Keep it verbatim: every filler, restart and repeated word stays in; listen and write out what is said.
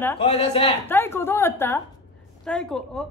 声出せ。太鼓どうだった？太鼓、お。